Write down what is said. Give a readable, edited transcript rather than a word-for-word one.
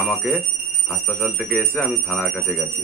আমাকে হাসপাতাল থেকে এসে আমি থানার কাছে গেছি।